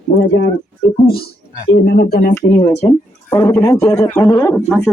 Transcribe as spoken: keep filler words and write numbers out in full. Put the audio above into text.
দু হাজার একুশ এর man of the match তিনি হয়েছেন। পরবর্তী ম্যাচ দুই হাজার পনেরো।